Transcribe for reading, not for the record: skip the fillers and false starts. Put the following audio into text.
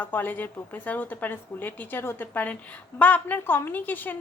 কলেজের প্রফেসর হতে পারেন, স্কুলের টিচার হতে পারেন, বা আপনার কমিউনিকেশন।